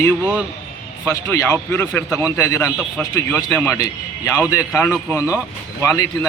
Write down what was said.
ನೀವು ಫಸ್ಟು ಯಾವ ಪ್ಯೂರಿಫೈಯರ್ ತಗೊತಾ ಇದ್ದೀರಾ ಅಂತ ಫಸ್ಟು ಯೋಚನೆ ಮಾಡಿ. ಯಾವುದೇ ಕಾರಣಕ್ಕೂ ಕ್ವಾಲಿಟಿನ.